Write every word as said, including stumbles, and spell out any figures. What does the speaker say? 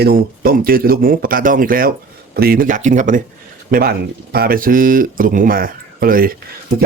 นูต้มจืดกระดูกหมูผักกาดดองอีกแล้วพอดีนึกอยากกินครับวันนี้แม่บ้านพาไปซื้อกระดูกหมูมาก็เลยนึก